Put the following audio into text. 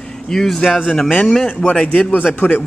Used as an amendment, what I did was I put it